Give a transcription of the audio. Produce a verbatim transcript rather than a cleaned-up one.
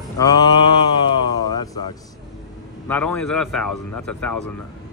Oh, that sucks. Not only is that a thousand, that's a thousand.